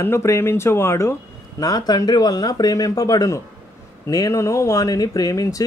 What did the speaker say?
నన్ను ప్రేమించువాడు నా తండ్రి వలన ప్రేమింపబడును. నేనును వానిని ప్రేమించి.